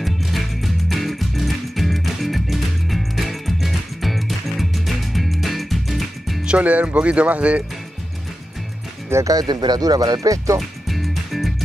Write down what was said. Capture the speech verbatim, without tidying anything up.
Yo le daré un poquito más de, de acá de temperatura para el pesto.